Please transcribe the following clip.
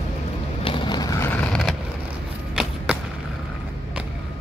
(no speech)